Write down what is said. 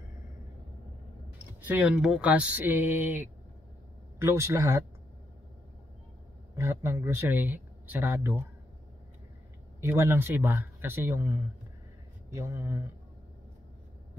So yun, bukas eh, close lahat. Lahat ng grocery sarado. Iwan lang sa iba kasi yung